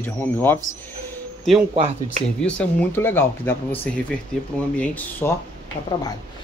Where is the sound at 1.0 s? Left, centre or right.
Centre.